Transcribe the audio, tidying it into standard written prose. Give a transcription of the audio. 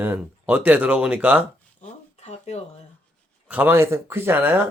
어때 들어보니까? 어? 가벼워요. 가방에서 크지 않아요?